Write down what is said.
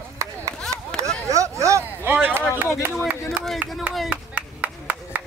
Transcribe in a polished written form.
Yep. All right, come on, get in the ring, get in the ring, get in the ring.